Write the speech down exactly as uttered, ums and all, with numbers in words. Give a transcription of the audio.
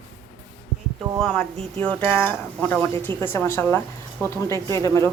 এই তো আমার দ্বিতীয়টা মোটামুটি ঠিক হয়েছে মাশাআল্লাহ। প্রথমটা একটু এলোমেলো।